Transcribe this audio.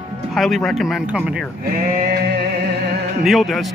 Highly recommend coming here. Neil does.